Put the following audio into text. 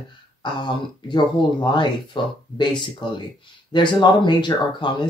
your whole life, basically. There's a lot of major arcana.